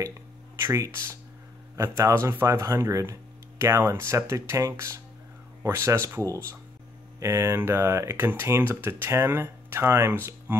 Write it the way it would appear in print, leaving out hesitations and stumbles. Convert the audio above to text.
Treats 1,500 gallon septic tanks or cesspools, and it contains up to 10 times